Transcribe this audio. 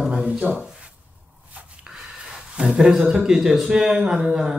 말이죠. 그래서 특히 이제 수행하는 사람.